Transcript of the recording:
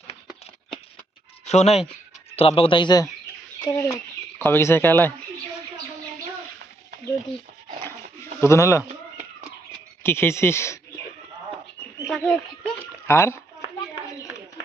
শোনাই, তোর আব্বা কোথায় গেছে? কেরালা। কবে গেছে কেরালায়? দুদিন। দুদিন হলো। কি খেয়েছিস? চকলেট খেতে। আর?